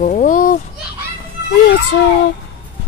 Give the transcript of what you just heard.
उयो छ।